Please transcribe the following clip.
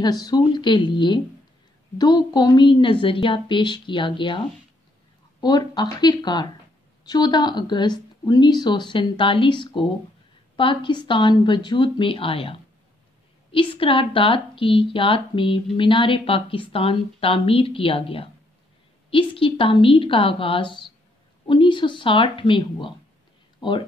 हसूल के लिए दो कौमी नज़रिया पेश किया गया और आखिरकार 14 अगस्त 1947 को पाकिस्तान वजूद में आया। इस करारदाद की याद में मीनार पाकिस्तान तामीर किया गया। इसकी तामीर का आगाज़ 1960 में हुआ और।